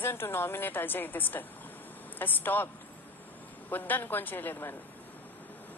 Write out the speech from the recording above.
To nominate Ajay this time. I stopped. వద్దనుకొని చేయలేదు వాడిని.